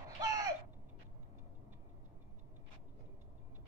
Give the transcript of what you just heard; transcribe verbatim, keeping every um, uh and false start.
Ah!